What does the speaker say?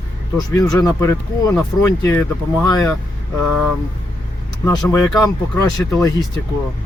Тож він вже на передку, на фронті допомагає нашим воякам покращити логістику.